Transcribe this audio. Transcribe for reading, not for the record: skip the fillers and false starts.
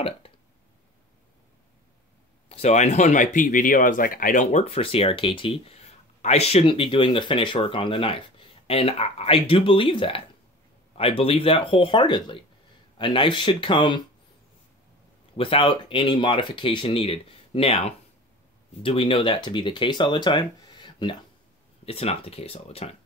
So I know in my Pete video, I was like, I don't work for CRKT. I shouldn't be doing the finish work on the knife. And I do believe that. I believe that wholeheartedly. A knife should come without any modification needed. Now, do we know that to be the case all the time? No, it's not the case all the time.